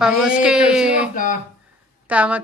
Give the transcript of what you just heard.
Og måske Ej, kan du se, hvor flot? Der er.